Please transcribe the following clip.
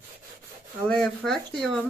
Але ефект, я вам